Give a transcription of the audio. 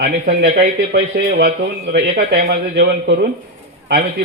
आणि संध्याकाळी ते पैसे वाचवून एका टायमाचं जेवण करून आम्ही ती.